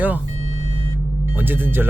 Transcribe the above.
언제든지 연락.